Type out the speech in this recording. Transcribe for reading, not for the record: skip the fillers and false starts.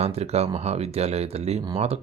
ತಾಂತ್ರಿಕ ಮಹಾವಿದ್ಯಾಲಯದಲ್ಲಿ ಮಾದಕ.